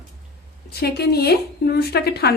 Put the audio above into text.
ছেঁকে নিয়ে নুডলসটাকে ঠান্ডা।